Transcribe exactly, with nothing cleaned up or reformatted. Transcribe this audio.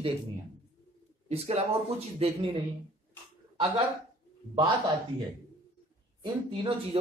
देखनी है, इसके अलावा और कोई चीज देखनी नहीं है। अगर बात आती है इन तीनों चीजों।